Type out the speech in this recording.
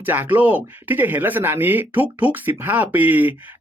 จากโลกที่จะเห็นลักษณะนี้ทุกๆ 15 ปี